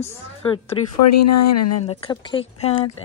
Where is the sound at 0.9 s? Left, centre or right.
Left.